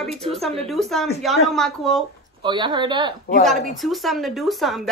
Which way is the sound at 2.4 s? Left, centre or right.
Centre.